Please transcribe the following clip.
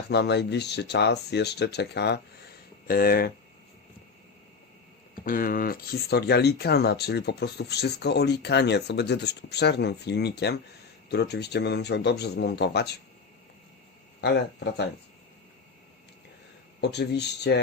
Na najbliższy czas jeszcze czeka historia Likana, czyli po prostu wszystko o Likanie, co będzie dość obszernym filmikiem, który oczywiście będę musiał dobrze zmontować. Ale wracając. Oczywiście.